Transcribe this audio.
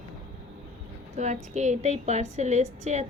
তো আজকে এটাই পার্সেল এসছে। আর